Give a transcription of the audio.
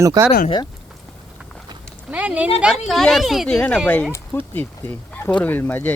એનું કારણ છે મેં નીંદર કરી લીધી અત્યાર સુધી હે ને ભાઈ, સૂતી જ હતી ફોર વ્હીલમાં જઈ.